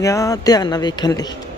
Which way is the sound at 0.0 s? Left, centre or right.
Centre.